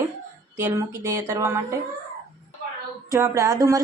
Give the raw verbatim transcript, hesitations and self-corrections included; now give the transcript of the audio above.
તેલ મૂકી દઈએ તરવા માટે. જો આપણે આદુ મરચાં.